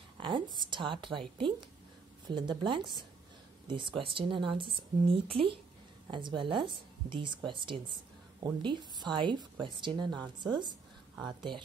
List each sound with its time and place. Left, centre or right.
0.6 s a woman's voice: centre
2.2 s a woman's voice: centre